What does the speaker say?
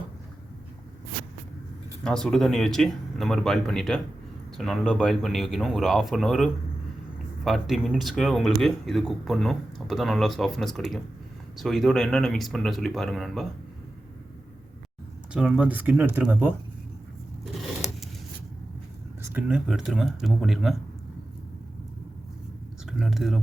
நான் சுடு தண்ணி வச்சு இந்த மாதிரி பாயில் பண்ணிட்டேன். ஸோ நல்லா பாயில் பண்ணி வைக்கணும். ஒரு half an hour 40 மினிட்ஸ்க்கு உங்களுக்கு இது குக் பண்ணணும். அப்போ தான் நல்லா சாஃப்ட்னஸ் கிடைக்கும். ஸோ இதோட என்னென்ன மிக்ஸ் பண்ணுறேன்னு சொல்லி பாருங்கள் நண்பா. ஸோ நண்பா, இந்த ஸ்கின் எடுத்துருங்க. இப்போது ஸ்கின்னு இப்போ எடுத்துருங்க, ரிமூவ் பண்ணிடுங்க. ஸ்கின் எடுத்து இதில்.